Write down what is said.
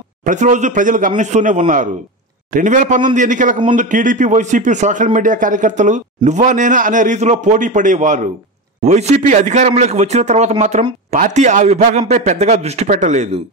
ప్రతిరోజు ప్రజలు గమనిస్తూనే ఉన్నారు. 2019 ఎన్నికలకు ముందు TDP, YCP social media కార్యకర్తలు నువ్వా నేనా అనే రీతిలో పోటీ పడేవారు. వైసీపీ అధికారంలోకి వచ్చిన తర్వాత మాత్రం పార్టీ ఆ విభాగంపై పెద్దగా దృష్టి పెట్టలేదు.